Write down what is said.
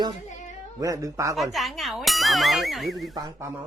แม่ดึงปลาก่อน ป้าจ๋าเหงาไม่มี ปลามา เพื่อนเล่นอ่ะ ดึงปลาปลามา